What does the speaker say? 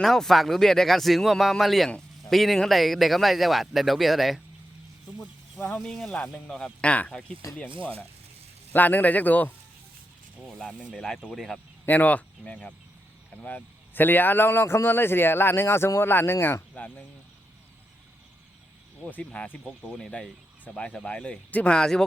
เฮาฝากดอกเบี้ยในการซื้องัวมาเลี้ยง ปีหนึ่งเขาได้กำไรจักบาทได้ดอกเบี้ยเท่าไหร่ สมมุติว่าเฮามีเงินล้านหนึ่งเนาะครับ ถ้าคิดจะเลี้ยงงัวน่ะ ล้านหนึ่งได้จักตัว โอ้ล้านหนึ่งได้หลายตัวเด้ครับ แน่นบ่ แม่นครับคันว่า เฉลี่ยเอาลองคำนวณเลยเฉลี่ยล้านหนึ่งเอาสมมติล้านหนึ่งเอา ล้านหนึ่งโอ้15 16ตัวนี่ได้สบายสบายเลย 15 16